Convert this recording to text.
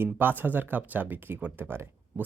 ৫,০০০ cup চা বিক্রি করতে পারে।